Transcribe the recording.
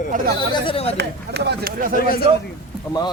അടുത്ത ബാച്ച് ഒരു കസേര മാറ്റിക്കോ.